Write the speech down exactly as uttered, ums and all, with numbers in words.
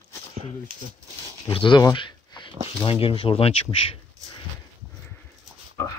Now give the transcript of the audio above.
Şurada üstte. Burada da var. Şuradan girmiş, oradan çıkmış.